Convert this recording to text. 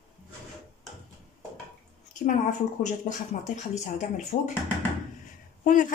كيما نعرفوا ال courgette بالخف ما طيب، خليتها كاع من الفوق.